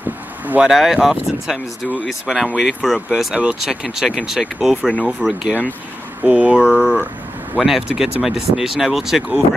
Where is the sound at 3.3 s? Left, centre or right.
Right.